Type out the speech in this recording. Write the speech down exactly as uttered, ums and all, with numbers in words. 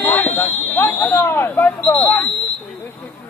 Weiter mal! Weiter mal!